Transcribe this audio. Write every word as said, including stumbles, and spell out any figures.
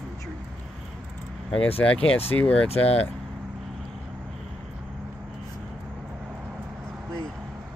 I'm gonna say I can't see where it's at. Wait.